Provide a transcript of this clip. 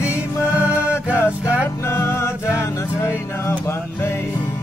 नदीमा घाँस काट्न जान छैन भन्दै।